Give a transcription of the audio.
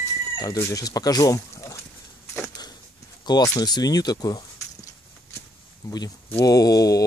Так, друзья, сейчас покажу вам классную свинью такую. Будем. Во-во-во.